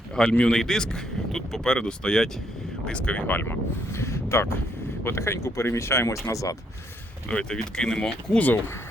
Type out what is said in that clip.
Гальмівний диск. Тут попереду стоять дискові гальма. Так, потихеньку переміщаємось назад. Давайте відкинемо кузов.